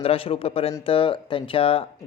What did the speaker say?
1500 रुपयेपर्यंत त्यांच्या.